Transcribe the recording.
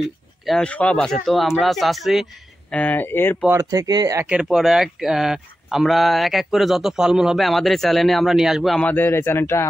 সব আছে। তো আমরা চাচ্ছি এরপর থেকে একের পর এক আমরা এক এক করে যত ফলমূল হবে আমাদের এই চ্যানেলে আমরা নিয়ে আসবো। আমাদের এই চ্যানেলটা।